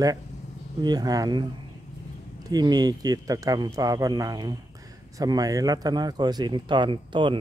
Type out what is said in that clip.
และ วิหาร ที่มีจิตรกรรมฝาผนัง สมัยรัตนโกสินทร์ตอนต้น